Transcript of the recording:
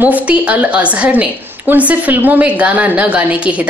मुफ्ती अल अजहर ने उनसे फिल्मों में गाना न गाने की हिदायत।